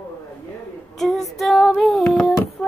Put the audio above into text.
Just don't be afraid.